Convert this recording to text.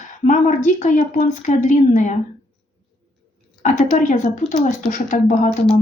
Мамордіка японська длинная. А тепер я запуталась, то що так багато.